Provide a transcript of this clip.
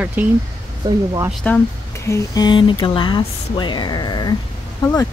13, so you wash them. Okay, and glassware. Oh look,